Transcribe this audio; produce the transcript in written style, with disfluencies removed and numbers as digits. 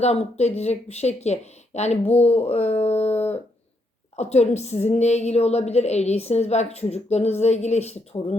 Mutlu edecek bir şey ki. Yani bu atıyorum sizinle ilgili olabilir, evliyseniz belki çocuklarınızla ilgili, işte torun.